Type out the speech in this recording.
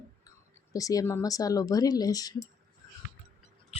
પછી એમાં મસાલો ભરી લેશું.